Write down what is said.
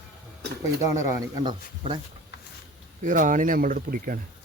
ഇപ്പോൾ ഇതാണ് റാണി, കണ്ടോ? ഇവിടെ ഈ റാണിനെ നമ്മളോട് പിടിക്കുകയാണ്.